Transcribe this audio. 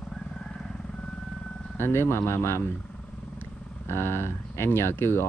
Nếu mà em nhờ kêu gọi.